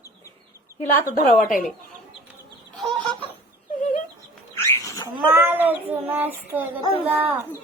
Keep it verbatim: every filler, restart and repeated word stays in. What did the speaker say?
हिला आता धरा वाटायले. मारायचं नसतं ग तुला.